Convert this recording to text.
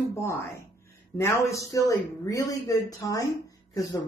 Buy. Now is still a really good time because the